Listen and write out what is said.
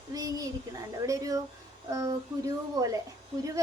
വീങ്ങിയിരിക്കണുണ്ട്. ഇവിടെ ഒരു കുരുവ് പോലെ, കുരുവ്.